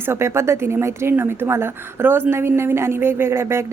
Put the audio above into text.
सोप्या पद्धतीने मैत्रिणींनो, मी तुम्हाला रोज नवीन नवीन आणि वेगवेगळ्या बॅक.